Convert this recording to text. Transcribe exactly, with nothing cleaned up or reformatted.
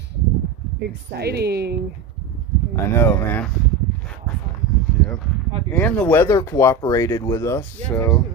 Exciting. I know, man. Awesome. Yep. And the weather cooperated with us, so.